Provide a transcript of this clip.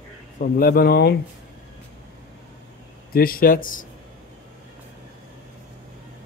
From Lebanon. Dish sets.